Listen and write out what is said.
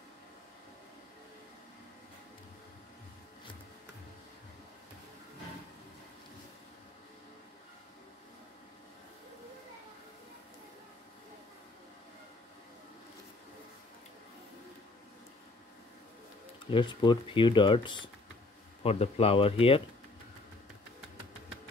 Let's put few dots for the flower here.